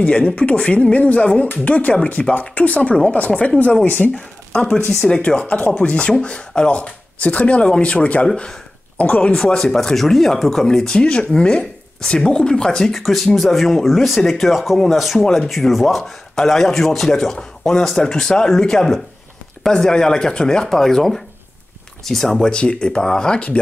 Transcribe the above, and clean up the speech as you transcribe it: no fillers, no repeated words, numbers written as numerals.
Gaine plutôt fine, mais nous avons deux câbles qui partent, tout simplement parce qu'en fait nous avons ici un petit sélecteur à trois positions. Alors, c'est très bien d'avoir mis sur le câble. Encore une fois, c'est pas très joli, un peu comme les tiges, mais c'est beaucoup plus pratique que si nous avions le sélecteur, comme on a souvent l'habitude de le voir, à l'arrière du ventilateur. On installe tout ça, le câble passe derrière la carte mère, par exemple. Si c'est un boîtier et pas un rack, bien.